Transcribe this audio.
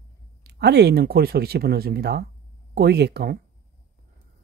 아래에 있는 고리 속에 집어넣어 줍니다. 꼬이게끔.